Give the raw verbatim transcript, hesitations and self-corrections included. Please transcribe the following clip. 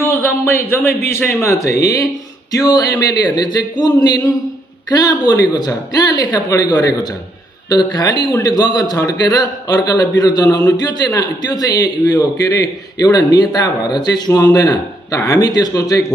यो जम्मै जम्मै विषयमा चाहिँ त्यो एमएलएहरूले चाहिँ कुन दिन कहाँ बोलेको छ, कहाँ लेखापढी गरेको छ र खालि उल्टे गगन छड्केर अर्कालाई विरोध जनाउनु त्यो चाहिँ त्यो चाहिँ उयो के अरे एउटा नेता भएर चाहिँ सुहाउँदैन र हामी त्यसको चाहिँ।